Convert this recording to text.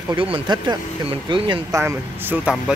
Cô chú mình thích á, thì mình cứ nhanh tay mình sưu tầm bên.